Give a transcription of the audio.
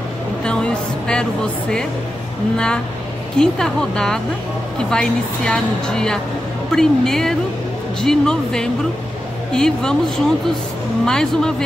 Então eu espero você na quinta rodada, que vai iniciar no dia 1º de novembro, e vamos juntos mais uma vez.